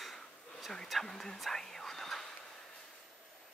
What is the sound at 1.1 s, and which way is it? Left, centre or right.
Speech, centre.